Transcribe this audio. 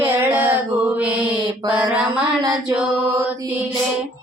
ಬೆಳಗುವೆ ಪರಮಣ ಜ್ಯೋತಿಲೆ.